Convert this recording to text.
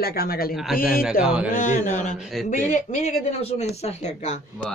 La cama calentito. Ah, está en la cama calentita, No, no, no. Bueno, Mire, mire que tenemos un mensaje acá. Bueno.